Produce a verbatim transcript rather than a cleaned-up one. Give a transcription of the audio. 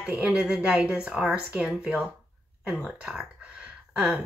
At the end of the day, does our skin feel and look tired? Um,